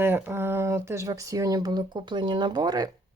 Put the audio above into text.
Теж в Аксіоні були куплені набори.